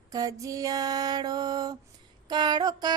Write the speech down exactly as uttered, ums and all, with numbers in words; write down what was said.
કજિયાળો કાળો.